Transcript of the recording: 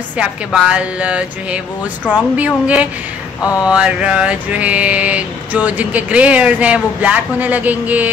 उससे आपके बाल जो है वो स्ट्रॉन्ग भी होंगे और जो है जो जिनके ग्रे हेयर्स हैं वो ब्लैक होने लगेंगे।